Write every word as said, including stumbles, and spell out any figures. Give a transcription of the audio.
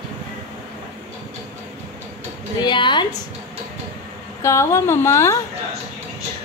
रियांश, का हुआ मम्मा?